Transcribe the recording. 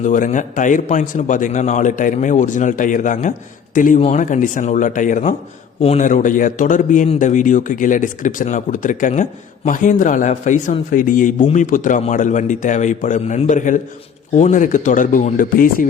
வருங்க. டயர் பாயிண்ட்ஸ்னு பார்த்தீங்கன்னா 4 டயருமே original tyre தாங்க. தெளிவான கண்டிஷனில் உள்ள டயர் தான். ஓனருடைய தொடர்பு எண் இந்த வீடியோக்கு கீழே டிஸ்கிரிப்ஷனில் கொடுத்துருக்காங்க. மகேந்திராவில் 575 DI Bhoomiputra model வண்டி தேவைப்படும் நண்பர்கள் ஓனருக்கு தொடர்பு கொண்டு பேசி.